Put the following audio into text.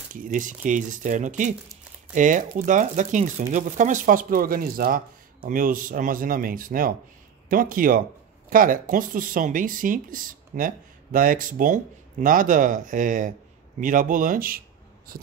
Desse case externo aqui é o da Kingston, entendeu? Vai ficar mais fácil para eu organizar os meus armazenamentos, né? Ó. Então aqui, ó, cara, construção bem simples, né? Da Xbom, nada mirabolante. Você